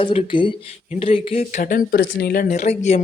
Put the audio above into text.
அளவிற்கு இன்றைக்கு கடன் பிரச்சனையில் நிறைய.